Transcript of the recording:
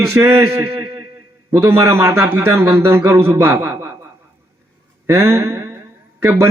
વિશેષ હું તો મારા માતા પિતાને વંદન કરું છું બાપ, હે કે.